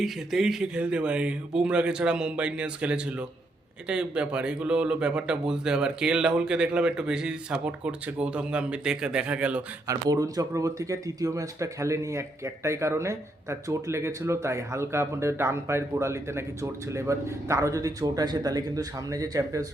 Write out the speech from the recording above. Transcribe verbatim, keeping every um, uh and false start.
তেইশে তেইশে খেলতে পারে, বুমরাকে ছাড়া মুম্বাই ইন্ডিয়ান্স খেলেছিল। এটাই ব্যাপার, এগুলো হলো ব্যাপারটা বুঝতে হবে। আর কে এল রাহুলকে দেখলাম একটু বেশি সাপোর্ট করছে গৌতম গম্ভীর, দেখে দেখা গেল। আর বরুণ চক্রবর্তীকে তৃতীয় ম্যাচটা খেলেনি এক একটাই কারণে, তার চোট লেগেছিলো, তাই হালকা আমাদের ডান পায়ের গোড়ালিতে নাকি চোট ছিল। এবার তারও যদি চোট আসে তাহলে কিন্তু সামনে যে চ্যাম্পিয়ন্স।